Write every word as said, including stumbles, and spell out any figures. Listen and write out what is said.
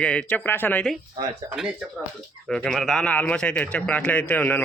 HF cross అన్న ఇది? ఆ, చ- అన్ని హెచ్ఎఫ్ క్రాసులు. ఓకే, మన దాని ఆల్మోస్ట్ అయితే హెచ్ఎఫ్ క్రాస్లో అయితే ఉన్నాను.